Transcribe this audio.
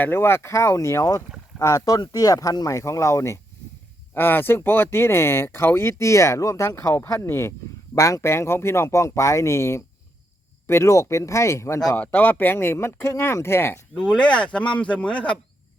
หรือว่าข้าวเหนียว ต้นเตี้ยพันธุ์ใหม่ของเรานี่ ซึ่งปกติเนี่ยเขาอีเตี้ยรวมทั้งเขาพันธุ์นี่ บางแปลงของพี่น้องป้องปายนี่ เป็นโรคเป็นไข้วันต่อแต่ว่าแปลงนี่มันคืองามแท้ ดูแลสม่ำเสมอครับ